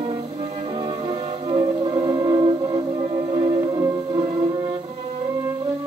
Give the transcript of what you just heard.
(no speech)